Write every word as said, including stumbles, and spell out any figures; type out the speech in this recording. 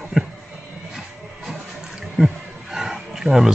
Travis.